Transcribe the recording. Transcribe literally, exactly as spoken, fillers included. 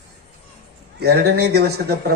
ಎರಡನೇ ದಿವಸದ.